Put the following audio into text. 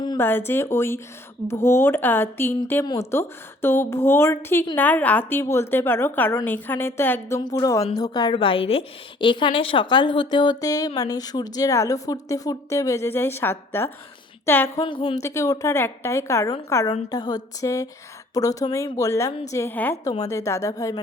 বাজে ওই ভোর 3টে মতো। তো ভোর ঠিক না, রাতই বলতে পারো, কারণ এখানে তো একদম পুরো অন্ধকার বাইরে। এখানে সকাল হতে হতে মানে সূর্যের আলো ফুটতে ফুটতে বেজে যায় 7টা। তো এখন ঘুম থেকে ওঠার একটাই কারণটা হচ্ছে প্রথমেই বললাম যে হ্যাঁ, তোমাদের দাদাভাই।